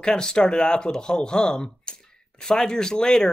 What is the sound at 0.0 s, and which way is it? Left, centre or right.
Speech, left.